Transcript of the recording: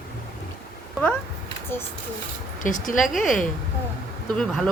বাবা, টেস্টি লাগে? তুমি ভালো।